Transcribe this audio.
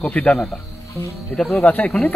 Copy দানাটা, এটা তো গাছে এখনই।